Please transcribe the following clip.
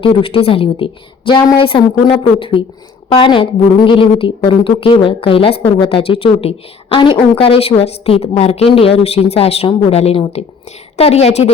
अतिवृष्टी झाली होती, ज्यामुळे संपूर्ण पृथ्वी पाण्यात बुडून गेली होती. परंतु केवळ कैलास पर्वताची चोटी आणि ओंकारेश्वर स्थित मार्कंडेय ऋषींचा आश्रम बुडाले नव्हते, तर याची.